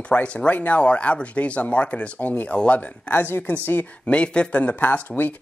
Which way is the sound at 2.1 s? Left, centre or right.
Left.